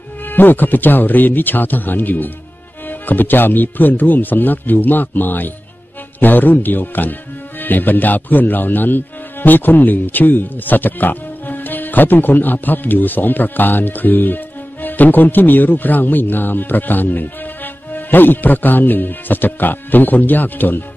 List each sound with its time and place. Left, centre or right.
0.3 s speech: left